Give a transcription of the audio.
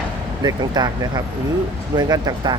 เหล็กต่างๆนะครับ หรือหน่วยงานต่าง